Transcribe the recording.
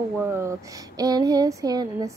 World in his hand. And this